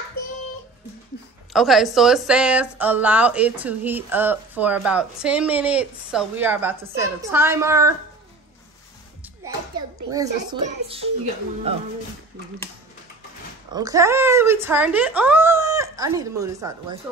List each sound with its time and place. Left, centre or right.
1.5 s speech: centre
10.1 s speech: centre
11.7 s speech: centre
13.7 s speech: centre